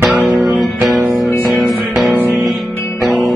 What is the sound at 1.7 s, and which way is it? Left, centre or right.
Music, centre.